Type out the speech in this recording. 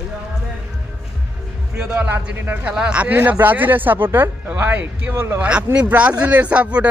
প্রিয় দল আর্জেন্টিনার খেলা। আপনি না ব্রাজিলের সাপোর্টার? ভাই কি বললো ভাই? আপনি ব্রাজিলের সাপোর্টার।